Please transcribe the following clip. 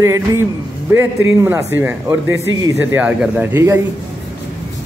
Rate भी बेहतरीन मुनासिब है और देसी घी से तैयार करता है, ठीक है जी।